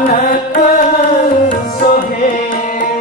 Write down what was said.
Nanak Sohela.